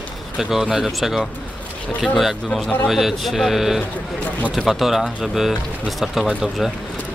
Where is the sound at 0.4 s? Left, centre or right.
Centre.